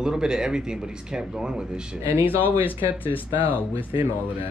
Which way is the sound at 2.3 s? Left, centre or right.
Left.